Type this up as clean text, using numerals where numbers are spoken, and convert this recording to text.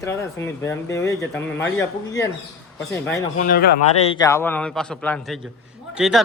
હતા સુમિતભાઈ, એમ બે હોય કે તમે માળિયા પૂગી ગયા ને, પછી ભાઈનો ફોન આવ્યો કે મારે એ કે આવવાનો હવે પાછો પ્લાન થઈ ગયો. કીધા.